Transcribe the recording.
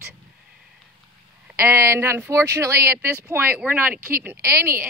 And unfortunately, at this point, we're not keeping any